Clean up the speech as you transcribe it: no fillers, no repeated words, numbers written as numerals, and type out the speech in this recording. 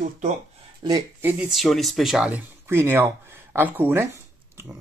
Tutto le edizioni speciali. Qui ne ho alcune.